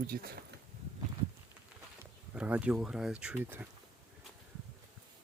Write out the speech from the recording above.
Будет. Радіо грає, чуєте?